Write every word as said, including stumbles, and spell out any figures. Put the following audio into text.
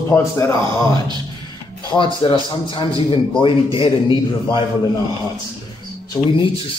Parts that are hard, parts that are sometimes even going dead and need revival in our hearts. So we need to